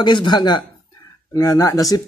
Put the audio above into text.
Guys ba nga nasip.